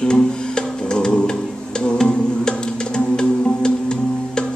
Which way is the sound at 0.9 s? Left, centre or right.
Left.